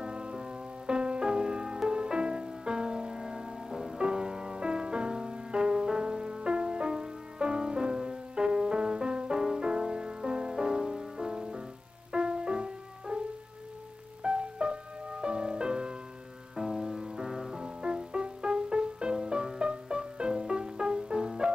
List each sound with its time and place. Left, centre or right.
0.0 s music: right
14.2 s music: right